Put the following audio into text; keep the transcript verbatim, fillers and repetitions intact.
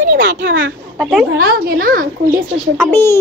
नहीं बैठा हुआ? पता नहीं। बड़ा हो गया ना, कुंडी इसको छोटी। अभी।